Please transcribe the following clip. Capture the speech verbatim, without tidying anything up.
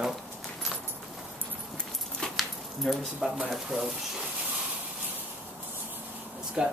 Nervous about my approach. It's got